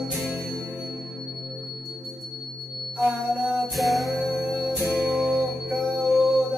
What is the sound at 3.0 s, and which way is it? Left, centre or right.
Music, right.